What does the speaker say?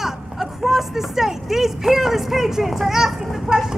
Across the state, these peerless patriots are asking the question.